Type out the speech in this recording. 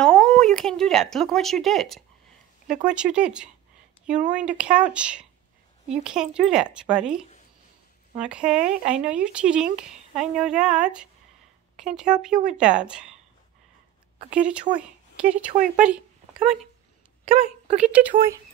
No, you can't do that. Look what you did. Look what you did. You ruined the couch. You can't do that, buddy. Okay, I know you're cheating. I know that. Can't help you with that. Go get a toy. Get a toy, buddy. Come on. Come on. Go get the toy.